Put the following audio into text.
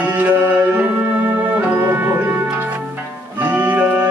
いらよ。